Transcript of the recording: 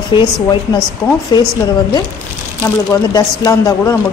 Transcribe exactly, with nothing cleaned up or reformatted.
Face ஒயிட்னஸ்க்கும் ஃபேஸில் வந்து நம்மளுக்கு வந்து டஸ்ட்லாம் இருந்தால் கூட நம்ம.